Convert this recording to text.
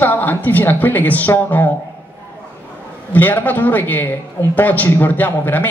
Va avanti fino a quelle che sono le armature che un po' ci ricordiamo veramente.